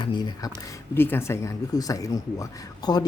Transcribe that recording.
นี้นะครับ วิธีการใส่งานก็คือใส่ลงหัวข้อดี